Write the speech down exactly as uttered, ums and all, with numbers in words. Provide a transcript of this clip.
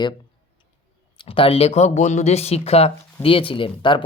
তার লেখক বন্ধুদের শিক্ষা দিয়েছিলেন। তার।